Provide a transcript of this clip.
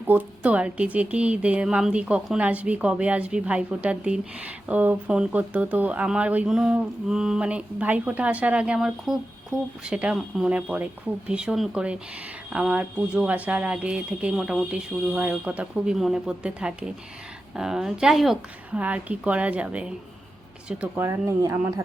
করতো আর কি, যে কি মামদি কখন আসবি, কবে আসবি ভাইফোঁটার দিন, ও ফোন করতো। তো আমার ওইগুলো মানে ভাইফোঁটা আসার আগে আমার খুব খুব সেটা মনে পড়ে, খুব ভীষণ করে। আমার পুজো আসার আগে থেকেই মোটামুটি শুরু হয়, ওর কথা খুবই মনে পড়তে থাকে। যাই হোক, আর কি করা যাবে, কিছু তো করার নেই আমার হাতে।